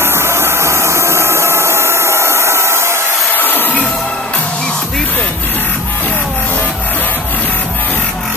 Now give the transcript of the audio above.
He's sleeping.